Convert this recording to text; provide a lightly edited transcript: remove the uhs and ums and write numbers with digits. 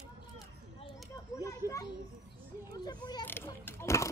Potrzebuję.